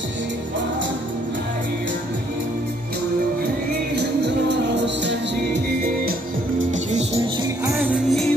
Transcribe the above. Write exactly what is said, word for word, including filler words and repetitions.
喜欢迈阿密，我有黑人的洛杉矶。其实亲爱的你。